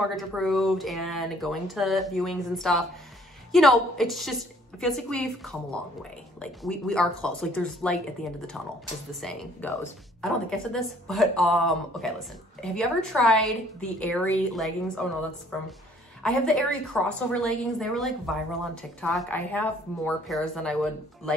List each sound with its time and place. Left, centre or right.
0.1 s a woman's voice: centre
16.2 s a woman's voice: centre